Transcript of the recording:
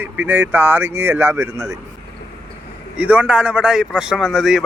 പിന്നെ ഈ ടാറിങ് എല്ലാം വരുന്നത്. ഇതുകൊണ്ടാണ് ഇവിടെ ഈ പ്രശ്നം വന്നത്.